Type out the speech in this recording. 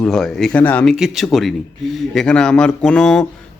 হয়। এখানে আমি কিচ্ছু করিনি, এখানে আমার কোনো।